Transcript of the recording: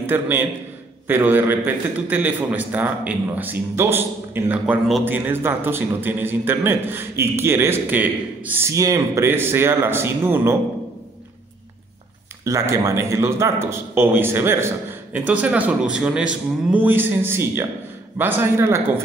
Internet, pero de repente tu teléfono está en la SIM 2, en la cual no tienes datos y no tienes internet, y quieres que siempre sea la SIM 1 la que maneje los datos o viceversa. Entonces la solución es muy sencilla. Vas a ir a la